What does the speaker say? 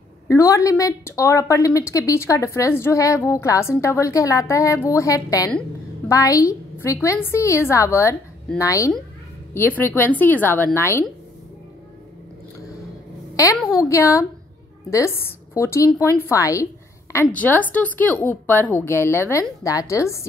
Lower limit और upper limit के बीच का डिफरेंस जो है वो क्लास इंटरवल कहलाता है, वो है 10 by frequency is our 9, ये frequency is our 9। M हो गया this 14.5 and just उसके ऊपर हो गया 11, that is.